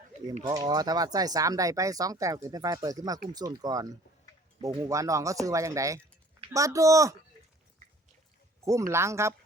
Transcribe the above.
ทีมผอ.ธวัชชัย 3ได้ไป 2 แต้ม ขึ้นเป็นฝ่ายเปิดขึ้นมาคุมโซนก่อน บ่ฮู้ว่าน้องเขาชื่อว่าจั่งใด บาดโด คุมหลังครับ